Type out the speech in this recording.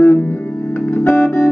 (no speech)